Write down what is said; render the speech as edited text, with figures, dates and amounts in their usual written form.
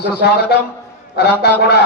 సుస్వాగతం. వారంతా కూడా.